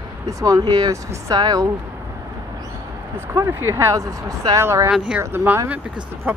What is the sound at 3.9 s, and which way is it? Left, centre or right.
Speech, right.